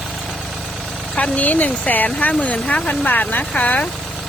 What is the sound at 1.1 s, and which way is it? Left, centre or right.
Speech, left.